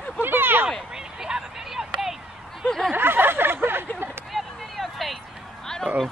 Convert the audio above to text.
Get out! We have a videotape. We have a videotape. Uh-oh.